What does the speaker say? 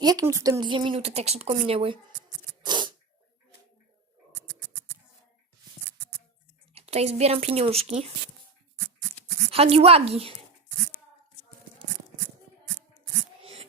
Jakim cudem 2 minuty tak szybko minęły? Tutaj zbieram pieniążki. Huggy Wuggy.